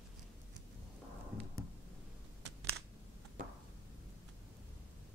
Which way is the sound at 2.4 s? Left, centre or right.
Right.